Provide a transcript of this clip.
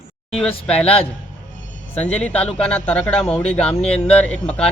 દિવસ પહેલાં જ સંજેલી તાલુકાના તરકડા મહુડી ગામની અંદર એક મકાન.